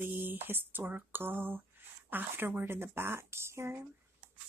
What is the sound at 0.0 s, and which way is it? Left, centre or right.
Speech, right.